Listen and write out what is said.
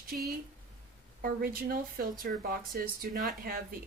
Original filter boxes do not have the